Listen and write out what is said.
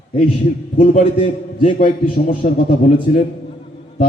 এই ফুলবাড়িতে যে কয়েকটি সমস্যার কথা বলেছিলেন।